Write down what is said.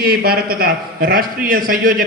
ಭಾರತದ ರಾಷ್ಟ್ರೀಯ ಸಂಯೋಜಕ.